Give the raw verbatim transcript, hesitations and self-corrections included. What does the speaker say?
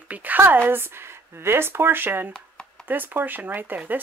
Because this portion, this portion right there, this